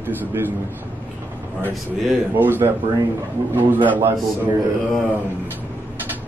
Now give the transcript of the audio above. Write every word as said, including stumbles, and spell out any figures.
This a business? All right, so yeah. What was that brain? What was that light bulb So in your head? um,